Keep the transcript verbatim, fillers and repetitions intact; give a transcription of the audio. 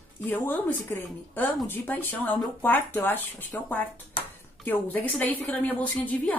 E eu amo esse creme, amo de paixão. É o meu quarto, eu acho, acho que é o quarto que eu uso. É que esse daí fica na minha bolsinha de viagem.